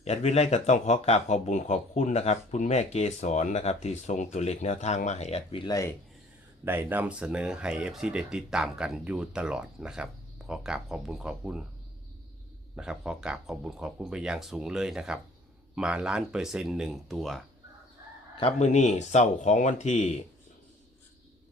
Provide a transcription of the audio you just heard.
แอดวิไลก็ต้องขอกราบขอบบุญขอบคุณนะครับ คุณแม่เกสรนะครับ ที่ส่งตัวเลขแนวทางมาให้แอดวิไล ได้นำเสนอให้ FC ได้ติดตามกันอยู่ตลอดนะครับ ขอกราบขอบบุญขอบคุณ นะครับ ขอกราบขอบบุญขอบคุณไปอย่างสูงเลยนะครับ มาล้านเปอร์เซ็นต์หนึ่งตัว ครับมื้อนี้เช้าของวันที่